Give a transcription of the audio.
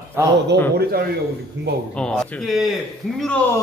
너 머리 자르려고 지금 공부하고 있어. 지금. 이게 북유럽.